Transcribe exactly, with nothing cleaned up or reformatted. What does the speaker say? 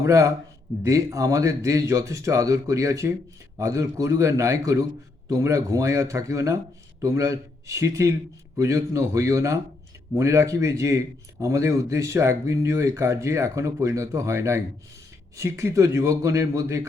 আমরা দে আমাদের দেশ যথেষ্ট আদর করিয়াছে, আদর করুক আর নাই করুক, তোমরা ঘুমাইয়া থাকিও না, তোমরা শিথিল প্রযত্ন হইও না। মনে রাখিবে যে আমাদের উদ্দেশ্য এক বিন্দুও এ কার্যে এখনও পরিণত হয় নাই। শিক্ষিত যুবকগণের মধ্যে।